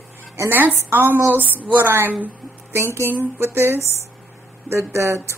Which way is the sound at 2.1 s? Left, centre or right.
Right.